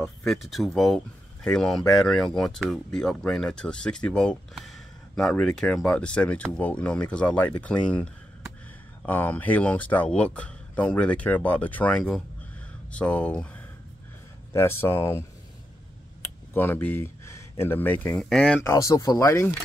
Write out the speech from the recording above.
52 volt Hailong battery. I'm going to be upgrading that to a 60 volt. Not really caring about the 72 volt, you know what I mean? Because I like the clean Hailong style look. Don't really care about the triangle. So that's gonna be in the making. And also for lighting,